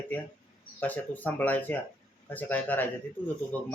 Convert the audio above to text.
त्या कशा तू सांभाळायच्या, कशा काय करायच्या ते तुझं तू बघ.